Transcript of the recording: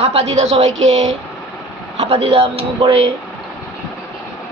হাঁপা দিয়ে দাও সবাইকে, হাঁপা দিয়ে দাও করে।